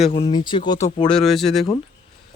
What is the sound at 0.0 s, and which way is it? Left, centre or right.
Speech, left.